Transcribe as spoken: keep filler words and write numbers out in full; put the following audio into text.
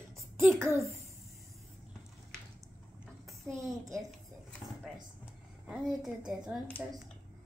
Stickers. I think it's this first. I'm gonna do this one first.